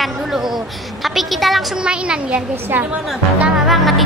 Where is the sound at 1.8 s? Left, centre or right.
Centre.